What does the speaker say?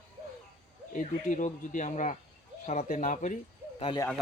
এই দুটি রোগ যদি আমরা সারাতে না পারি তাহলে।